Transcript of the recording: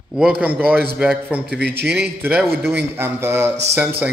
Welcome guys back from TV Genie. Today we're doing the Samsung